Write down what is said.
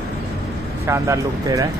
शानदार लुक दे रहा है।